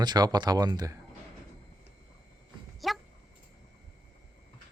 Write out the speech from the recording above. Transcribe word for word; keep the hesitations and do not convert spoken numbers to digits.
책 아빠 다 봤는데.